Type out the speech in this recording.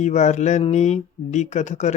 वारल्यांनी, D Kathak.